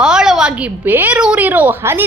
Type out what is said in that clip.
ಆಳವಾಗಿ ಬೇರೂರಿರೋ ಹನಿ.